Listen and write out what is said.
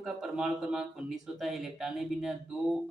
का परमाणु क्रमांक 19 होता है। इलेक्ट्रॉनी विन्यास 2,